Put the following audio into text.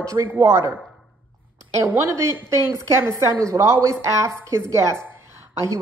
Drink water. And one of the things Kevin Samuels would always ask his guests, he